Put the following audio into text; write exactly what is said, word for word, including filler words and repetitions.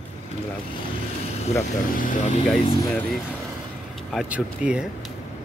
Good good afternoon. तो अभी guys मैं अभी आज छुट्टी है।